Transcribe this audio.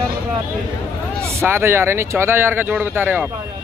7,000 यानी 14,000 का जोड़ बता रहे हो आप।